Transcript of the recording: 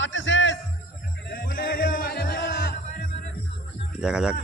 দেখা যাক।